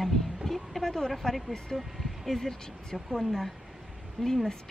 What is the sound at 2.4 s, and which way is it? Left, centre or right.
Speech, centre.